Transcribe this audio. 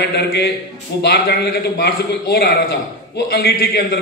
डर के वो बाहर जाने लगा तो बाहर से कोई और आ रहा था, वो अंगीठी के अंदर।